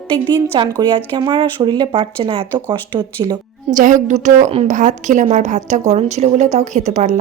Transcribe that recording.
প্রত্যেক দিন চান করি, আজকে আমার আর শরীরে পারছে না, এত কষ্ট হচ্ছিল। যাই হোক, দুটো ভাত খেলাম, আর ভাতটা গরম ছিল বলে তাও খেতে পারলাম।